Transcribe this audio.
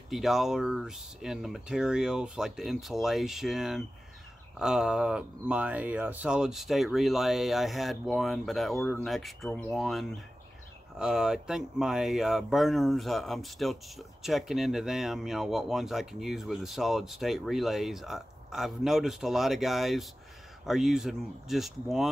$50 in the materials, like the insulation. My solid state relay, I had one, but I ordered an extra one. I think my burners, I'm still checking into them, you know, what ones I can use with the solid state relays. I've noticed a lot of guys are using just one.